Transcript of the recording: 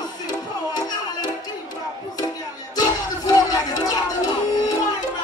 Turn on the phone line, turn them on.